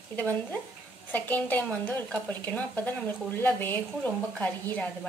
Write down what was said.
இது வந்து second time வந்து ஒருக்கா பொரிக்கணும். அப்போ தான் நம்மளுக்கு உள்ளே வேகும், ரொம்ப கருகிராது.